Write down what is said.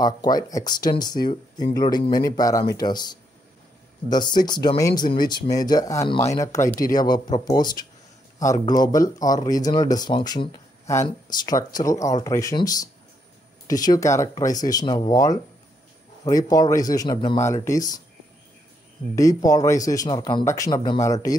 are quite extensive, including many parameters. The six domains in which major and minor criteria were proposed are global or regional dysfunction and structural alterations, tissue characterization of wall, repolarization abnormalities, depolarization or conduction abnormalities,